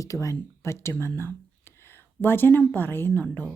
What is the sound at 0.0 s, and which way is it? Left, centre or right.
A woman's voice, left.